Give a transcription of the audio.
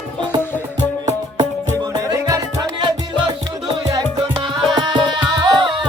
মানুষের প্রেমে। জীবনের গাড়ি থামিয়ে দিল শুধু একজনা।